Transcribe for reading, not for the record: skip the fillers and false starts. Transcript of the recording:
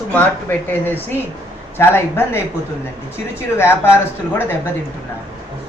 Mart పెట్టేసేసి చాలా ఇబ్బంది అయిపోతుందండి. చిరు చిరు వ్యాపారస్తులు కూడా దెబ్బతింటున్నారు.